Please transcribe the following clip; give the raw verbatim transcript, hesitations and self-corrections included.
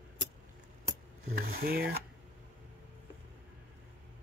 Over here.